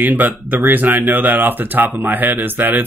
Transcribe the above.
But the reason I know that off the top of my head is that